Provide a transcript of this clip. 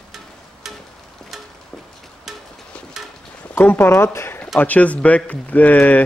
Comparat acest bec de